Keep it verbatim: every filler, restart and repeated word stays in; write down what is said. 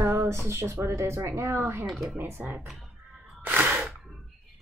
So this is just what it is right now. Here, give me a sec.